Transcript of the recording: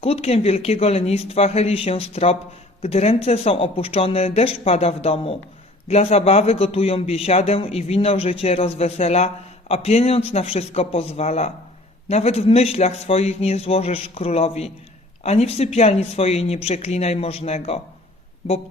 Skutkiem wielkiego lenistwa chyli się strop, gdy ręce są opuszczone, deszcz pada w domu. Dla zabawy gotują biesiadę i wino życie rozwesela, a pieniądz na wszystko pozwala. Nawet w myślach swoich nie złorzecz królowi, ani w sypialni swojej nie przeklinaj możnego. Bo